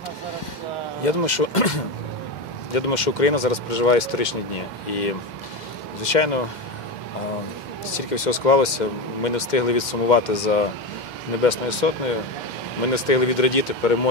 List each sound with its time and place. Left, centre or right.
1.0 s speech: left
2.7 s speech: left
6.0 s speech: left
8.1 s speech: left
12.9 s speech: left